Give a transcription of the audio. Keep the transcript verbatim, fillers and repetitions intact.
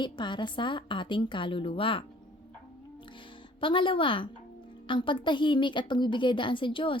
Para sa ating kaluluwa. Pangalawa, ang pagtahimik at pagbibigay daan sa Diyos.